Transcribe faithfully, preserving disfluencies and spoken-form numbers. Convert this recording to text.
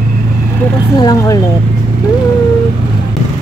Bukas na lang ulit. Hmm.